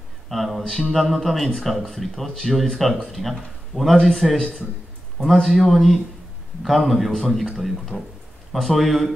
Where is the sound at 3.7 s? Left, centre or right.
Right.